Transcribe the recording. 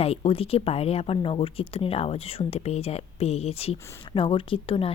ওদিকে বাইরে আবার নগরকীর্তনের আওয়াজও শুনতে পেয়ে গেছি। নগরকীর্তন।